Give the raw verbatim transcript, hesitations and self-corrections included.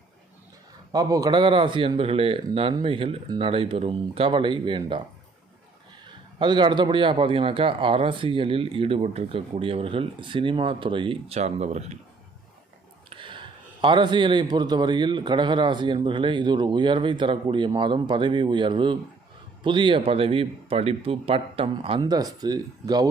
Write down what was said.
அப்போது கடகராசி அன்பர்களே, நன்மைகள் நடைபெறும், கவலை வேண்டாம். அதுக்கு அடுத்தபடியாக பார்த்தீங்கன்னாக்கா அரசியலில் ஈடுபட்டிருக்கக்கூடியவர்கள், சினிமா துறையை சார்ந்தவர்கள். அரசியலை பொறுத்தவரையில் கடகராசி என்பர்களே, இது ஒரு உயர்வை தரக்கூடிய மாதம். பதவி உயர்வு, புதிய பதவி, படிப்பு, பட்டம், அந்தஸ்து, கௌரவ.